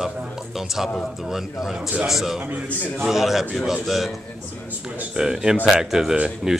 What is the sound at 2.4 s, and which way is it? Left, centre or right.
Speech, right.